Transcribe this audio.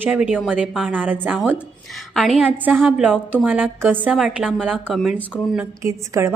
व्हिडिओमध्ये पाहणारच आहोत. आणि आजचा हा ब्लॉग तुम्हाला कसा वाटला मला कमेंट्स करून नक्कीच कळवा.